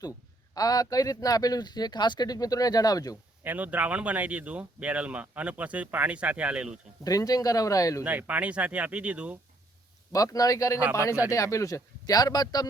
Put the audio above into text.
આ કઈ રીતના આપેલું છે, ખાસ ખેડૂત મિત્રોને જણાવજો. એનું દ્રાવણ બનાવી દીધું બેરલમાં અને પછી પાણી સાથે આલેલું છે. ડ્રિન્ચિંગ કરાવરાયેલું છે? નહીં, પાણી સાથે આપી દીધું. બકનળી કરીને પાણી સાથે બકનળી. આપેલું છે. ત્યારબાદ તમને.